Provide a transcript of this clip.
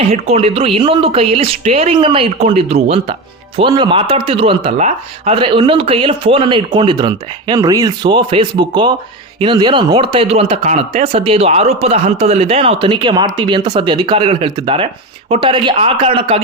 ಹಿಡ್ಕೊಂಡಿದ್ರು, ಇನ್ನೊಂದು ಕೈಯಲ್ಲಿ ಸ್ಟೇರಿಂಗ್ ಅನ್ನ ಇಟ್ಕೊಂಡಿದ್ರು ಅಂತ. ಫೋನಲ್ಲಿ ಮಾತಾಡ್ತಿದ್ರು ಅಂತಲ್ಲ, ಆದರೆ ಇನ್ನೊಂದು ಕೈಯಲ್ಲಿ ಫೋನನ್ನು ಇಟ್ಕೊಂಡಿದ್ರಂತೆ. ಏನು ರೀಲ್ಸೋ ಫೇಸ್ಬುಕ್ಕೋ ಇನ್ನೊಂದು ಏನೋ ನೋಡ್ತಾ ಇದ್ರು ಅಂತ ಕಾಣುತ್ತೆ. ಸದ್ಯ ಇದು ಆರೋಪದ ಹಂತದಲ್ಲಿದೆ, ನಾವು ತನಿಖೆ ಮಾಡ್ತೀವಿ ಅಂತ ಸದ್ಯ ಅಧಿಕಾರಿಗಳು ಹೇಳ್ತಿದ್ದಾರೆ. ಒಟ್ಟಾರೆಯಾಗಿ ಆ ಕಾರಣಕ್ಕಾಗಿ.